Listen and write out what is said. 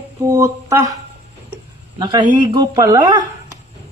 Puta. Nakahigo pala.